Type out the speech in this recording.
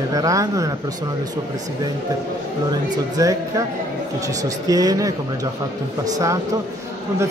Verano, nella persona del suo presidente Lorenzo Zecca, che ci sostiene, come ha già fatto in passato.